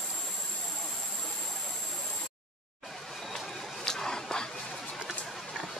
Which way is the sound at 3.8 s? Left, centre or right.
Centre.